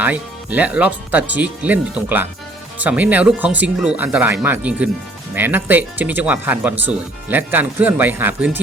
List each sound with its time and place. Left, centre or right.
0.0 s speech: centre